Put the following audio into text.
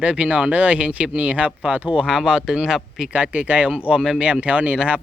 เด้อพี่น้องเด้อเห็นคลิปนี้ครับฝากโทรหาบ่าวตึงครับพิกัดใกล้ๆอ้อมๆแอมๆแถวนี้แหละครับ